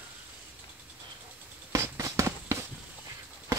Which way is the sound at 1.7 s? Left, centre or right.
Right.